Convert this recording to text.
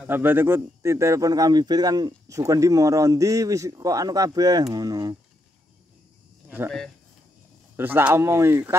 Berarti ku ditelepon kami bibit kan Sukendi moro ndi wis kok anu kabeh ngono. Terus tak omongi.